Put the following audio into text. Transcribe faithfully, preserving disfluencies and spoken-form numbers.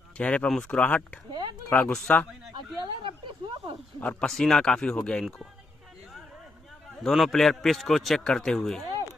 चेहरे पर मुस्कुराहट, थोड़ा गुस्सा और पसीना काफ़ी हो गया इनको। दोनों प्लेयर पिच को चेक करते हुए।